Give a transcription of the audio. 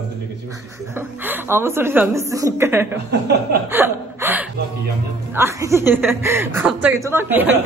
안 들리게 찍을 수 있어요? 아무 소리도 안 냈으니까요. 초등학교 2학년? 아니, 갑자기 초등학교 2학년.